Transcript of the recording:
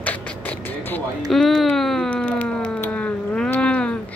देखो भाई।